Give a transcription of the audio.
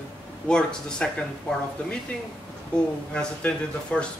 Works the second part of the meeting. Who has attended the first